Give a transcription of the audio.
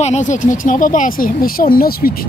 Anaasɛ kyinakyina wobɛba ase mehyɛ wo next week.